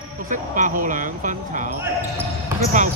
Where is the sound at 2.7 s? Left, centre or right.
Right.